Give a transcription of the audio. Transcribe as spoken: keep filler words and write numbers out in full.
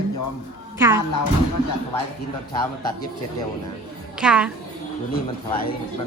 ยอม ค่ะ บ้านเรามันก็จะถวายกฐินตอนเช้ามันตัดเย็บเสร็จเร็วนะ ค่ะ อยู่นี่มันถวายมัน